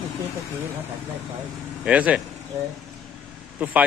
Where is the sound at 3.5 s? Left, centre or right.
Centre.